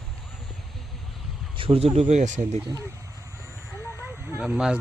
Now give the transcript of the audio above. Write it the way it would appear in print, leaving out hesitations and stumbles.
সূর্য ডুবে গেছে এদিকে। মাছ।